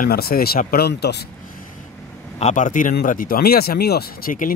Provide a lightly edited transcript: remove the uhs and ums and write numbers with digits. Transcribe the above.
Mercedes ya prontos a partir en un ratito. Amigas y amigos, che, qué lindo.